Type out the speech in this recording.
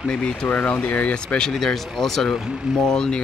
Maybe tour around the area, especially there's also a mall near.